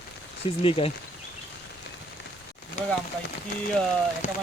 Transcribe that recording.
शिजली काय. बघा आमका इतकी एका.